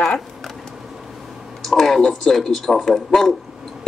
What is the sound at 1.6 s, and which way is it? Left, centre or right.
Speech, centre.